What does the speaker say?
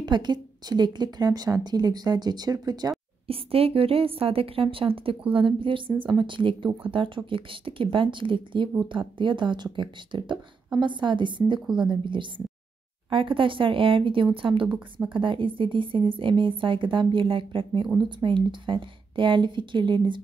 Bir paket çilekli krem şanti ile güzelce çırpacağım. İsteğe göre sade krem şanti de kullanabilirsiniz ama çilekli o kadar çok yakıştı ki ben çilekliyi bu tatlıya daha çok yakıştırdım. Ama sadesini de kullanabilirsiniz. Arkadaşlar, eğer videomu tam da bu kısma kadar izlediyseniz emeğe saygıdan bir like bırakmayı unutmayın lütfen. Değerli fikirleriniz,